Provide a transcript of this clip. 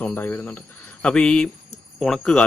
ഉണ്ടായി വരുന്നുണ്ട്. അപ്പോൾ ഈ ഉണക്ക്.